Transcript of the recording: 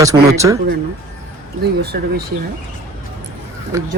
গাছ মনে হচ্ছে। পুরানো, 2 বছরের বেশি হয়।